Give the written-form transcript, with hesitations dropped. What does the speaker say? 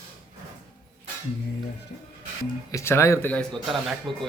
ಎಷ್ಟು ಚೆನ್ನಾಗಿರುತ್ತೆ ಗಾಯ್ಸ್ ಗೊತ್ತಲ್ಲ ಮ್ಯಾಕ್ ಬುಕ್.